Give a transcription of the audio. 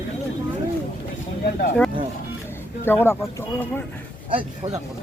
চকড়া কর, চকড়া কর।